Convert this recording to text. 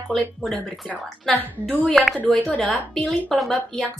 Kulit mudah berjerawat. Nah, do yang kedua itu adalah pilih pelembab yang